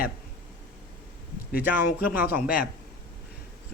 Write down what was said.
บ หรือจะเอาเคลือบเงาสองแบบ